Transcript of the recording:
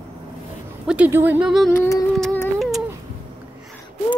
What you doing?